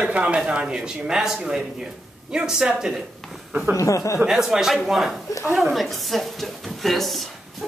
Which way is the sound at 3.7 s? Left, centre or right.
Left.